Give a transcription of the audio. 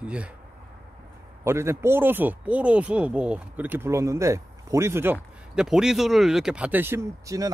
이게 어릴 땐 뽀로수 뭐 그렇게 불렀는데 보리수죠. 근데 보리수를 이렇게 밭에 심지는